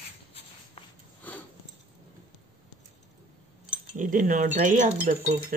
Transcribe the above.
ಇದನ್ನು ಡ್ರೈ ಆಗಬೇಕು.